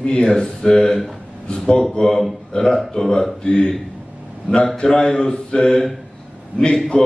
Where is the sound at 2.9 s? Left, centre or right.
Centre.